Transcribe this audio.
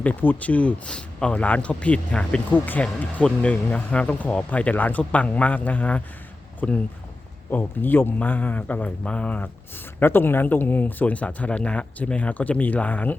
ไปพูดชื่อ ร้านเขาผิดฮะเป็นคู่แข่งอีกคนหนึ่งนะฮะต้องขออภัยแต่ร้านเขาปังมากนะฮะ คน โอ้นิยมมากอร่อยมาก แล้วตรงนั้นตรงสวนสาธารณะใช่ไหมฮะก็จะมีร้าน